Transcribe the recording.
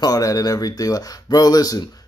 All that and everything. Like, bro, listen.